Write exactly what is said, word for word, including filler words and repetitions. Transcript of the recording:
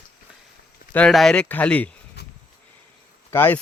तर डायरेक्ट खाली. काय.